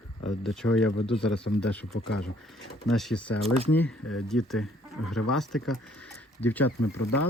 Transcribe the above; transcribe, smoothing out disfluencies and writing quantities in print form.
До чого я веду, зараз вам дещо покажу. Наші селезні, діти гривастика. Дівчат ми продали.